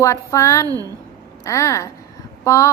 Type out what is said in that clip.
วดฟัน ป.